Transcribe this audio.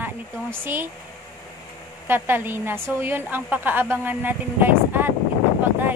Nitong si Catalina. So yun ang pakaabangan natin, guys. At ito pa, guys.